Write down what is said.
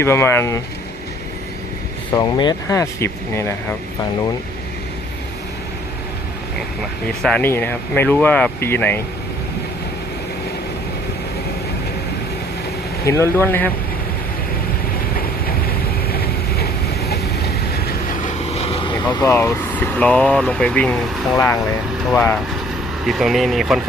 ประมาณ2.50 เมตรนี่นะครับ ฝั่งนู้น มีซานี่นะครับ ไม่รู้ว่าปีไหน หินล้วนๆเลยครับ นี่เขาก็เอา10 ล้อลงไปวิ่งข้างล่างเลย เพราะว่า ที่ตรงนี้นี่ค่อน